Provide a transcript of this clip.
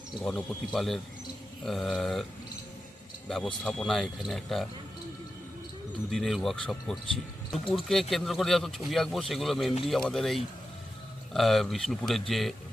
গণপতি পালের ব্যবস্থাপনায় এখানে একটা দুদিনের ওয়ার্কশপ করছি। বিষ্ণুপুরকে কেন্দ্র করে যত ছবি আঁকবো সেগুলো মেনলি আমাদের এই বিষ্ণুপুরের যে